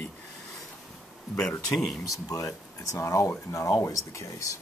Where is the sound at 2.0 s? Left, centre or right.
Left.